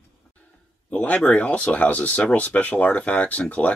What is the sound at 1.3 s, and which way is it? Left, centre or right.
A man's voice, left.